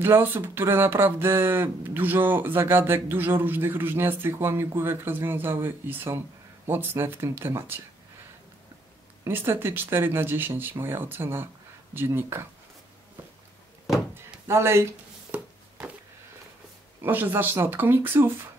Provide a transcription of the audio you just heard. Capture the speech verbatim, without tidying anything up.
Dla osób, które naprawdę dużo zagadek, dużo różnych różniastych łamigłówek rozwiązały i są mocne w tym temacie. Niestety cztery na dziesięć moja ocena dziennika. Dalej, może zacznę od komiksów.